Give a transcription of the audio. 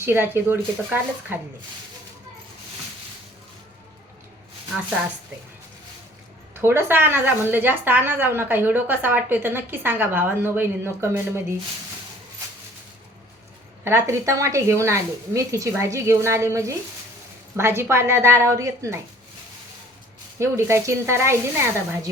शिराचे दोडके तर कालच खाल्ले. असं असतंय. थोडंसं आणा जा म्हणलं, जास्त आणा जाऊ नका. हेडो कसा वाटतोय तर नक्की सांगा भावांनो बहिणींनो कमेंटमध्ये. रात्री टमाटे घेऊन आले, मेथीची भाजी घेऊन आले, म्हणजे भाजीपाला दारावर येत नाही, एवढी काय चिंता राहिली नाही आता भाजी.